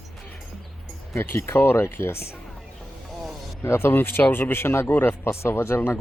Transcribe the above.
Jaki korek jest. Ja to bym chciał, żeby się na górę wpasować, ale na